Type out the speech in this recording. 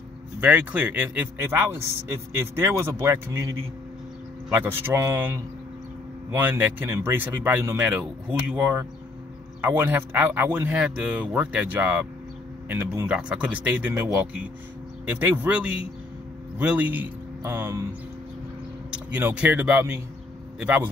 Very clear. If there was a black community, like a strong one that can embrace everybody no matter who you are, I wouldn't have to work that job in the boondocks. I could have stayed in Milwaukee. If they really, really, cared about me, if I was